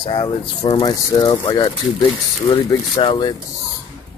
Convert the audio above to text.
Salads for myself. I got two big, really big salads.